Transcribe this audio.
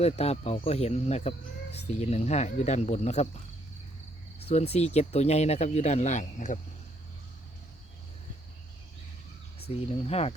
ด้วยตาเปล่าก็เห็นนะครับ415อยู่ด้านบนนะครับ ส่วน47ตัวใหญ่นะครับ อยู่ด้านล่างนะครับ415